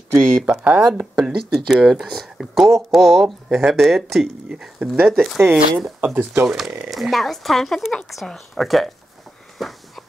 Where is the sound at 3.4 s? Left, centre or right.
Centre.